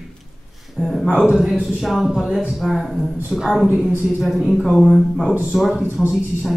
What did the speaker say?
Maar ook dat hele sociale palet waar een stuk armoede in zit, werk en inkomen, maar ook de zorg, die transities zijn.